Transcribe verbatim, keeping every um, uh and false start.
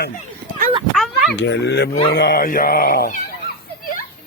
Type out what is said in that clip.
Allah Allah. Gel buraya.